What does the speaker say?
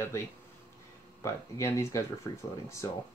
Deadly. But again, these guys were free floating, so.